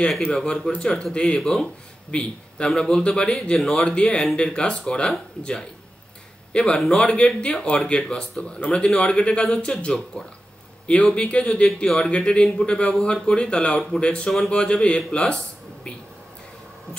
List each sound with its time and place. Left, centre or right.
0.3 s speech: centre